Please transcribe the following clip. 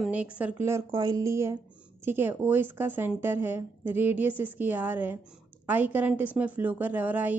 हमने एक circular coil ली है, ठीक है, ओ इसका सेंटर है, रेडियस इसकी आर है, I current इसमें फ्लो कर रहा है और आई।